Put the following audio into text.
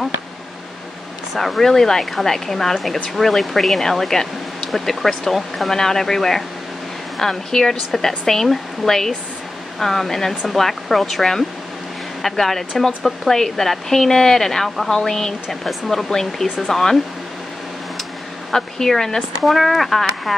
So I really like how that came out. I think it's really pretty and elegant with the crystal coming out everywhere. Here I just put that same lace and then some black pearl trim. I've got a Tim Holtz book plate that I painted and alcohol inked and put some little bling pieces on. Up here in this corner, I